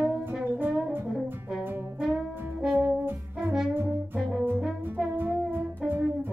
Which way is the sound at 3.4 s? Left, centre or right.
Centre.